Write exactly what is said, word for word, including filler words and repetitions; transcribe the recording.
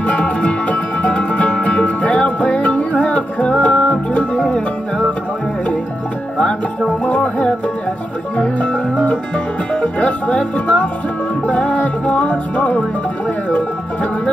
Now when you have come to the end of the way, find there's no more happiness for you. Just let your thoughts turn back once more, if you will, to